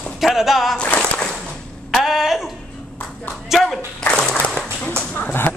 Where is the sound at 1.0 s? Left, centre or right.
Centre.